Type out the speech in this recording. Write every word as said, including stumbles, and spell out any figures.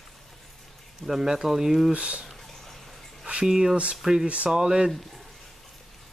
The metal use feels pretty solid.